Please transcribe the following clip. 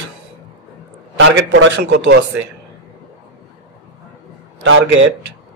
Target production কত আছে? Target.